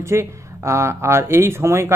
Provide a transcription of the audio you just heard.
আর এই সময়কাল।